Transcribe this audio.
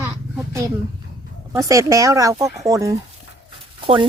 เขาเต็ม พอเสร็จแล้วเราก็คน คน